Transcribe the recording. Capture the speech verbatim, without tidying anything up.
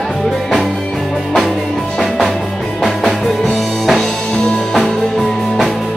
When we meet you face to face.